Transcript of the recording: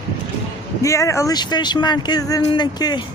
Diğer alışveriş merkezlerindeki